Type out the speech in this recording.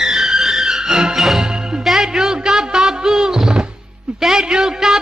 दरोगा बाबू, दरोगा।